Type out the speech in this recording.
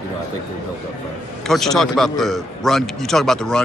I think they're built up front. Coach, you talked about the run. You talked about the run.